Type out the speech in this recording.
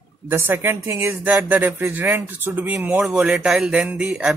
The second thing is that the refrigerant should be more volatile than the